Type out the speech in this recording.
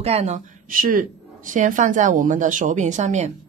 盖呢是先放在我们的手柄上面。